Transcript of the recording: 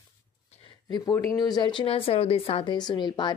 Reporting news અર્ચના સરોદે સાથે સુનિલ પાટીલ.